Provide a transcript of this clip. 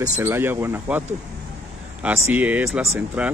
De Celaya, Guanajuato. Así es la central.